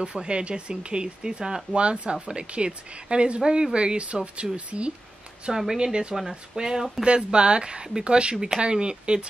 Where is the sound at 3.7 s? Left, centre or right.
Right.